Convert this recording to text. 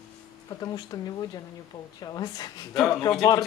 Потому что мелодия на нее получалась. Да, ну.